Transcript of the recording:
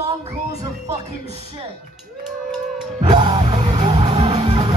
Encores are fucking shit.